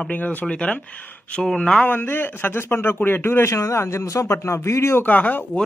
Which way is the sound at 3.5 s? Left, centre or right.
Left.